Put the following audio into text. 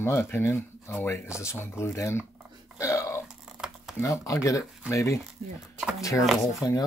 In my opinion. Oh wait, is this one glued in? Oh. No, I'll get it. Maybe. Tear the whole thing up.